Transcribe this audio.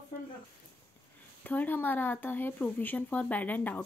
Third हमारा आता है provision for bad and doubtful.